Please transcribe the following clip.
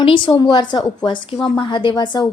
सोमवारचा उपवास किंवा महादेवाचा.